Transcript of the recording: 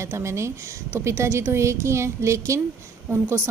था मैंने, तो पिताजी तो एक ही हैं, लेकिन उनको।